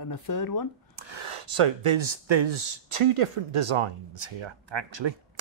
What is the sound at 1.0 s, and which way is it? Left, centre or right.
Speech, right.